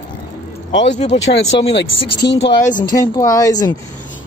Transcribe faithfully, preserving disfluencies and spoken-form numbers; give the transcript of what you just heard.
All these people are trying to sell me like sixteen plies and ten plies and